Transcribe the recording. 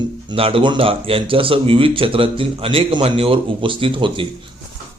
नाडगोंडा यांच्यासह विविध क्षेत्रातील अनेक मान्यवर उपस्थित होते.